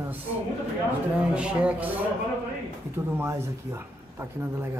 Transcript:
De trem, cheques e tudo mais aqui, ó. Tá aqui na delegacia.